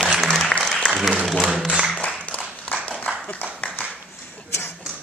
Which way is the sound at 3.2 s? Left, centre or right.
Left.